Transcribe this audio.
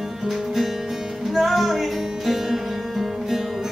Now you.